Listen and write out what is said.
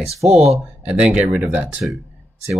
4 and then get rid of that 2. See